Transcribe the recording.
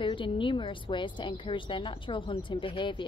Food in numerous ways to encourage their natural hunting behaviours.